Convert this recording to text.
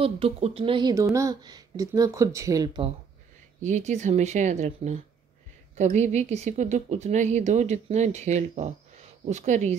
दुख उतना ही दो ना जितना खुद झेल पाओ। ये चीज़ हमेशा याद रखना, कभी भी किसी को दुख उतना ही दो जितना झेल पाओ। उसका रीज़न।